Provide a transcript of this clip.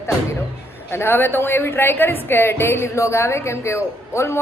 બતાવતી રહું. અને હવે તો હું એવી ટ્રાય કરીશ કે ડેઈલી વ્લોગ આવે, કેમ કે ઓલમોસ્ટ.